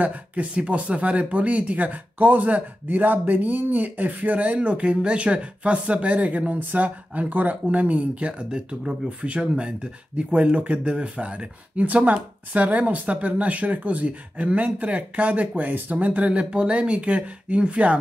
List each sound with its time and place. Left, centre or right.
0.0 s speech: right
8.5 s speech: centre